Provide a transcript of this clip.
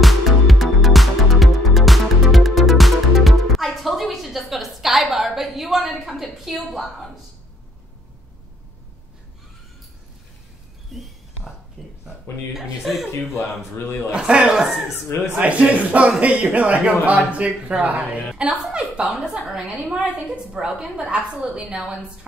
I told you we should just go to Sky Bar, but you wanted to come to Pube Lounge. When you say Pube Lounge, really like really I just love that you're like about to cry. And also my phone doesn't ring anymore. I think it's broken, but absolutely no one's trying.